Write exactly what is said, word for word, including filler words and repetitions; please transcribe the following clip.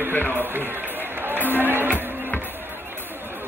Penotti.